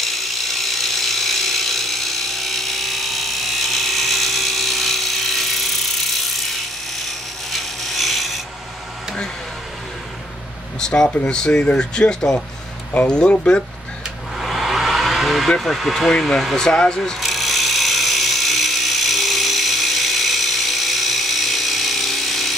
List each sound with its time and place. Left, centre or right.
0.0 s a sound: centre
7.1 s wood: centre
10.8 s speech: centre
14.4 s vehicle: centre
15.6 s speech: centre
17.2 s a sound: centre